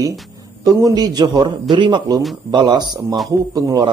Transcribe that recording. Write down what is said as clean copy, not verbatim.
Pengundi Johor beri maklum balas mahu pengeluaran.